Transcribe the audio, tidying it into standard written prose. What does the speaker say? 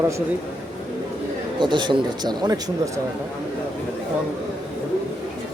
সরাসরি। কত সুন্দর চারা। অনেক সুন্দর চারাটা। ফল।